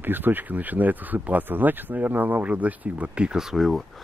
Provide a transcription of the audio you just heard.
Листочки начинают осыпаться. Значит, наверное, она уже достигла пика своего.